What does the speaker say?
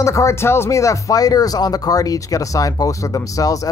And the card tells me that fighters on the card each get a signed poster themselves,